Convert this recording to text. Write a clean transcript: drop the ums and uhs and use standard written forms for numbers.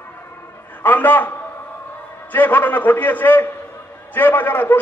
আমরা যে ঘটনা ঘটিয়েছে, যে বা যারা।